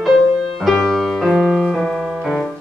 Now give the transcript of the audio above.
(no speech)